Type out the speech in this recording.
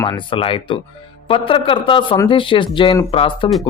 ಸನ್ಮಾನಿಸಲಾಯಿತು. ಪತ್ರಕರ್ತ ಸಂದೇಶ್ ಎಸ್ ಜೈನ್ ಪ್ರಾಸ್ತಾವಿಕ.